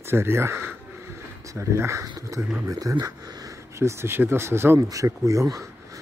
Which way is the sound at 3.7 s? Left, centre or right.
Right.